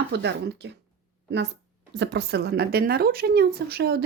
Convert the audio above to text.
Подарунки. Нас запросила на день народження, це вже один.